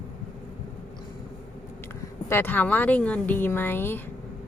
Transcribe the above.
แต่ถามว่าได้เงินดีไหม